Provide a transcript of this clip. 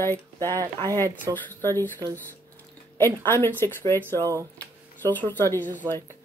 Like that, I had social studies because, and I'm in 6th grade, so social studies is like